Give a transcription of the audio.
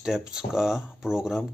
Steps का programme.